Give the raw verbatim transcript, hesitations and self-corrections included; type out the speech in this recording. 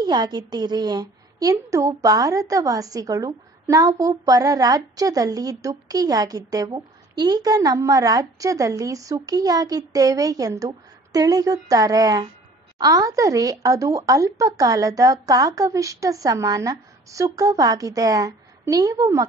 ಸುಖಿಯಾಗಿದ್ದೀರಿ. ಇಂದು ಭಾರತವಾಸಿಗಳು ನಾವು ಪರರಾಜ್ಯದಲ್ಲಿ ದುಃಖಿಯಾಗಿದ್ದೆವು, ಈಗ ನಮ್ಮ ರಾಜ್ಯದಲ್ಲಿ ಸುಖಿಯಾಗಿದ್ದೇವೆ ಎಂದು ತಿಳಿಯುತ್ತಾರೆ. ಆದರೆ ಅದು ಅಲ್ಪಕಾಲದ ಕಾಕವಿಷ್ಟ ಸಮಾನ ಸುಖವಾಗಿದೆ. ನೀವು.